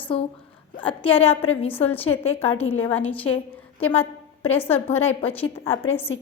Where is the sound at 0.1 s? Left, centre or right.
Left.